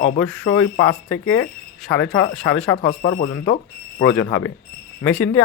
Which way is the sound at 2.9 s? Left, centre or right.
Left.